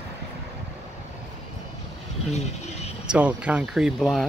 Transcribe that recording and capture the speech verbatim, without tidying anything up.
And it's all concrete block.